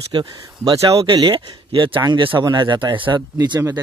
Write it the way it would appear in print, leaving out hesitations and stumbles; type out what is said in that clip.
उसके बचाव के लिए ये चांग जैसा बनाया जाता है। ऐसा नीचे में।